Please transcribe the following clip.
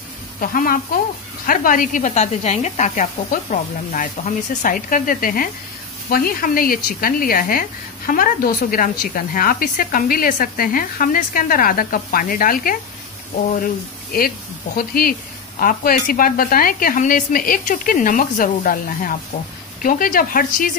तो हम आपको हर बारीकी बताते जाएंगे ताकि आपको कोई प्रॉब्लम ना आए। तो हम इसे साइड कर देते हैं। वहीं हमने ये चिकन लिया है, हमारा 200 ग्राम चिकन है, आप इससे कम भी ले सकते हैं। हमने इसके अंदर आधा कप पानी डाल के, और एक बहुत ही आपको ऐसी बात बताएं कि हमने इसमें एक चुटकी नमक ज़रूर डालना है आपको, क्योंकि जब हर चीज़।